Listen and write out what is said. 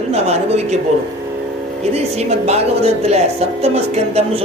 நாம் அனுபவிக்க போறோம். இது ஸ்ரீமத் பாகவதத்தில் சப்தமஸ்கந்தம்னு.